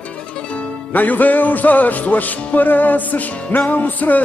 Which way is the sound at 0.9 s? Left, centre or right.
Left.